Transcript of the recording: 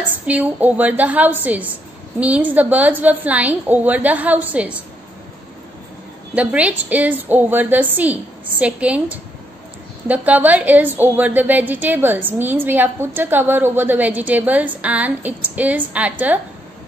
Flew over the houses means the birds were flying over the houses. The bridge is over the sea. Second, the cover is over the vegetables means we have put a cover over the vegetables and it is at a